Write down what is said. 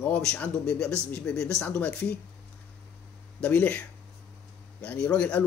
هو مش عنده بس عنده ما يكفيه، ده بيلح. يعني الراجل قال له.